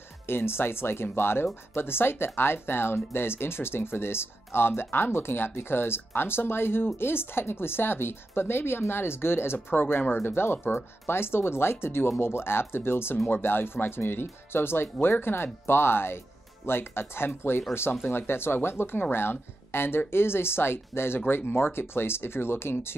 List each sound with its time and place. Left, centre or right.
0.3 s speech: left